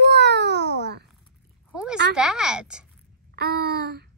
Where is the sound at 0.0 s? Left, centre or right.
Right.